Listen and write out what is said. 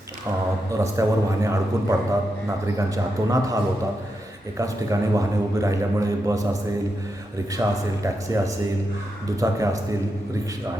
रस्त्यावर वाहने अडकून पडतात, नागरिकांचे अतोनात हाल होतात. एकाच ठिकाणी वाहने उभी राहिल्यामुळे बस असेल, रिक्षा असेल, टॅक्सी असेल, दुचाकी असतील, रिक्षा.